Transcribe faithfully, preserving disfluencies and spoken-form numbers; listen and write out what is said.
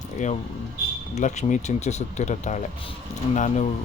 ಲಕ್ಷ್ಮಿ ಚಿಂತಿಸುತ್ತಿರುತ್ತಾಳೆ. ನಾನು.